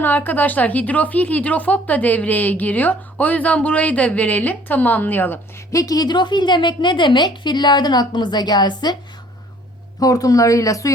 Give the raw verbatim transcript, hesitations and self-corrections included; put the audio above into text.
Arkadaşlar hidrofil, hidrofob da devreye giriyor. O yüzden burayı da verelim, tamamlayalım. Peki hidrofil demek ne demek? Fillerden aklımıza gelsin. Hortumlarıyla su.